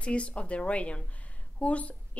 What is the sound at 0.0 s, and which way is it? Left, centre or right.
A woman's voice, left.